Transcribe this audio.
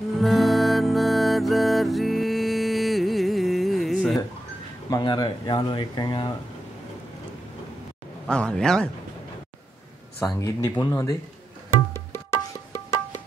Sir මං අර යාළුවා එක්කන් ආවා. සංගීත නිපුන් හොඳේ.